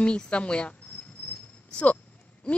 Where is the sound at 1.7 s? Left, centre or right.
Centre.